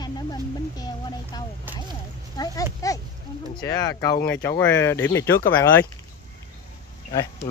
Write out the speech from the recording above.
Anh ở bên Bến Tre qua đây câu phải rồi. Ê, ê, ê. Mình sẽ câu ngay chỗ cái điểm này trước các bạn ơi. Đây.